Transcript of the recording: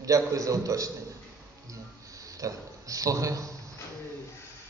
Дякую за уточнення. Так. Слухаю.